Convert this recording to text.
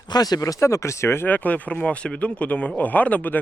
Хай собі росте, ну красиво. Я коли формував собі думку, думаю, о, гарно буде.